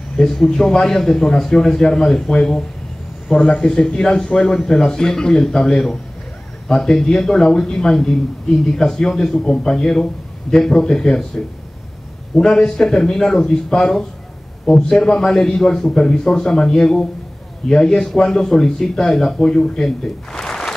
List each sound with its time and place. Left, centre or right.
0.2 s a man's voice: centre
3.6 s a man's voice: centre
4.5 s a man's voice: centre
20.3 s a sound: centre